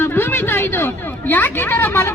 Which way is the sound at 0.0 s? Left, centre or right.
Left.